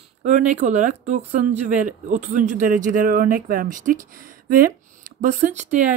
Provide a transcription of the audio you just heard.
Örnek olarak 90. ve 30. derecelere örnek vermiştik ve basınç değer.